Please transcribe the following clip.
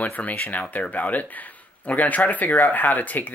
Information out there about it. We're going to try to figure out how to take